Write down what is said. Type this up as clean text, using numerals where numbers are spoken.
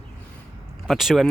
Patrzyłem.